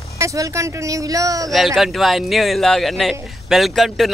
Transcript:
Welcome to new vlog. Welcome to my new vlog. नहीं, welcome to.